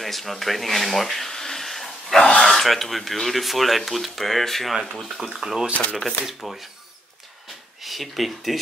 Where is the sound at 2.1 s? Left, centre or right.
Centre.